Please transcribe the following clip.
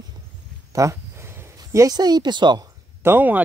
Tá? E é isso aí, pessoal. Então, a